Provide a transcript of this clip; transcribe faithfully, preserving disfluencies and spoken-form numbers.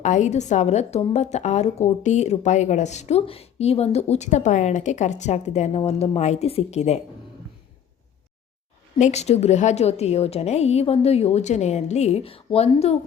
ಐದು ಸಾವಿರದ ತೊಂಬತ್ತ ಆರು ಕೋಟಿ ರೂಪಾಯಿಗಳಷ್ಟು ಈ ಒಂದು ಉಚಿತ ಪ್ರಯಾಣಕ್ಕೆ ಖರ್ಚಾಗ್ತಿದೆ ಅನ್ನೋ ಒಂದು ಮಾಹಿತಿ ಸಿಕ್ಕಿದೆ. ನೆಕ್ಸ್ಟು ಗೃಹ ಜ್ಯೋತಿ ಯೋಜನೆ. ಈ ಒಂದು ಯೋಜನೆಯಲ್ಲಿ ಒಂದು.